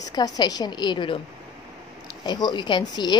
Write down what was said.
Discuss section A dulu. I hope you can see it.